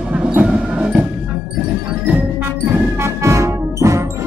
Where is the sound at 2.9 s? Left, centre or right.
Right.